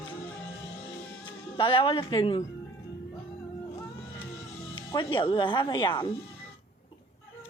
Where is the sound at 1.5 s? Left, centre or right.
Left.